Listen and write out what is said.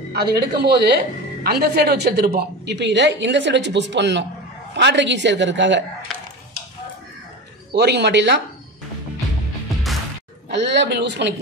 அது எடுக்கும்போது அந்த சைடு வச்சு எடுத்துருப்போம். இப்போ இதை இந்த சைடு வச்சு புஷ் பண்ணணும், மாட்டுறதுக்கு ஈஸியாக இருக்கிறதுக்காக. ஓரிங் மாட்டிடலாம். நல்லா அப்படி லூஸ் பண்ணிக்கோங்க.